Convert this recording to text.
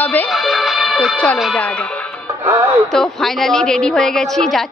হবে। তো চলো যাওয়া যাক। তো ফাইনালি রেডি হয়ে গেছি।